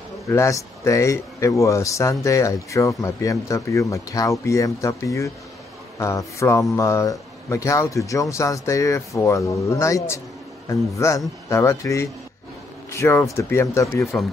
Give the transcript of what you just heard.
Last day, it was Sunday, I drove my BMW, Macau BMW, from Macau to Zhongshan Station for a night, and then directly drove the BMW from